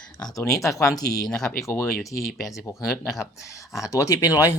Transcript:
ตัวนี้ตัดความถี่นะครับ X over อยู่ที่ 86 เฮิรตซ์นะครับตัวที่เป็น 100